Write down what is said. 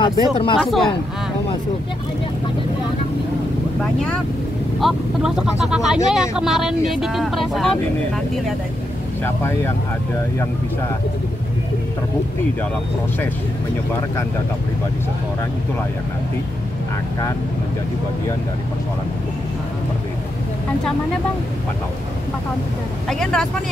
AB termasuk yang oh masuk. Ada dua orang. Banyak. Oh, termasuk kakak-kakaknya yang kemarin dia bikin preskon. Nanti lihat aja. Siapa yang ada yang bisa terbukti dalam proses menyebarkan data pribadi seseorang, itulah yang nanti akan menjadi bagian dari persoalan hukum seperti itu. Ancamannya, Bang? 4 tahun. 4 tahun penjara. Lagian Rasman.